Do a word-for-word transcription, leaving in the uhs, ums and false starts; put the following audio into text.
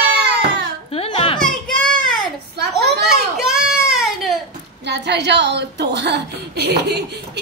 Oh my god! Oh my god! 那他叫多。